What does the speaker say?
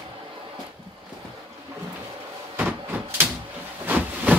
(no speech)